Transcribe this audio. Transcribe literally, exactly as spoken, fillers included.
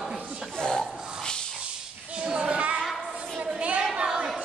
You have.